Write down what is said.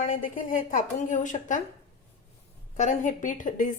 देखील हे थापून घेऊ शकता, कारण हे पीठ.